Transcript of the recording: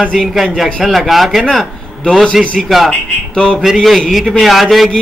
का इंजेक्शन लगा के ना 2 cc का, तो फिर ये हीट में आ जाएगी।